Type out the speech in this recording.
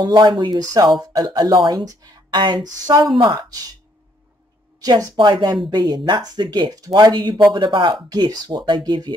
Online with yourself, aligned, and so much just by them being. That's the gift. Why do you bother about gifts, what they give you?